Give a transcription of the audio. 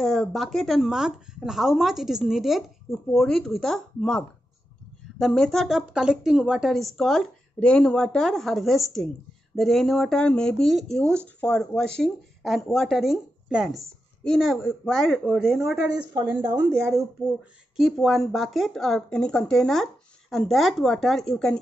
bucket and mug, and how much it is needed, you pour it with a mug. The method of collecting water is called rainwater harvesting. The rainwater may be used for washing and watering plants. Where rainwater is fallen down, there you keep one bucket or any container, and that water you can